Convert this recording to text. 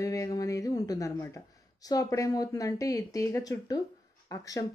వేగం అనేది ఉంటుందన్నమాట. సో అప్పుడు ఏమవుతుందంటే ఈ తీగ చుట్టూ అక్షం.